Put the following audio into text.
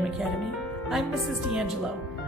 Academy. I'm Mrs. D'Angelo.